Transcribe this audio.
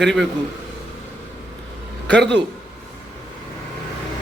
ಕರಿಬೇಕು. ಕರೆದು.